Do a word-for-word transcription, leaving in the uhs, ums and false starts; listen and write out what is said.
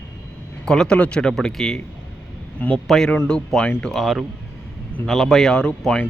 కొలతలు వచ్చేటప్పటికి ముప్పై రెండు పాయింట్ ఆరు, నలభై ఆరు పాయింట్.